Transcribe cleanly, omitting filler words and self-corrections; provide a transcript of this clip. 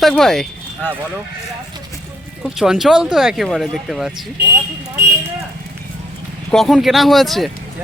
ভাই? হ্যাঁ বলো। খুব চঞ্চল তো একেবারে দেখতে পাচ্ছি। কখন কেনা হয়েছে?